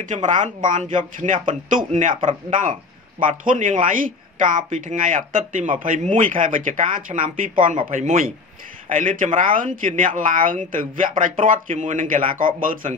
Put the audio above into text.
ចម្រើនបានយកឈ្នះពិន្ទុអ្នកប្រដាល់បាទធុនអៀងឡៃ កាលពីថ្ងៃអាទិត្យទី21ខែវិច្ឆិកាឆ្នាំ2021។ ឯលឿនចម្រើនជាអ្នកឡើងទៅវគ្គផ្ដាច់ព្រាត់ជាមួយនឹងកីឡាករបឺតស